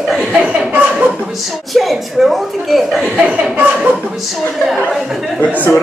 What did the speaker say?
Chance, we're all together. We sorted out. Sort.